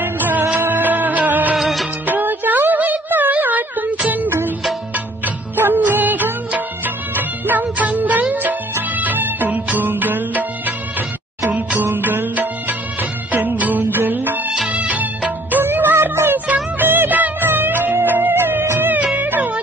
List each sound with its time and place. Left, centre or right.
0.0 s music: right
1.6 s music of bollywood: centre
2.0 s music: right
14.7 s music: right
15.6 s music: right